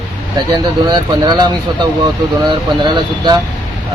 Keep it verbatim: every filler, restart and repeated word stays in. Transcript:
त्याच्यानंतर दोन हजार पंधराला आम्ही स्वतः उभा होतो. दोन हजार पंधराला सुद्धा.